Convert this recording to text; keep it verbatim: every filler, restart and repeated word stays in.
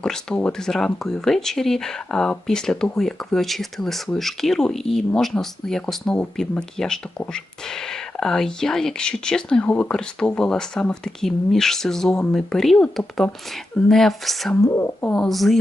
Використовувати зранку і ввечері, після того, як ви очистили свою шкіру, і можна як основу під макіяж також. Я, якщо чесно, його використовувала саме в такий міжсезонний період, тобто не в саму зиму.